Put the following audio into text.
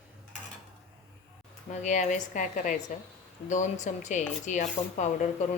मग यावेळेस काय करायचं, 2 चमचे जी आपण पावडर करून.